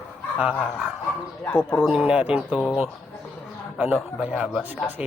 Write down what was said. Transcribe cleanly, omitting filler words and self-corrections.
Pupruning natin tong bayabas kasi.